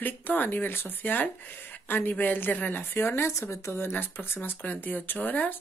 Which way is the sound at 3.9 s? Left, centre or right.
Left.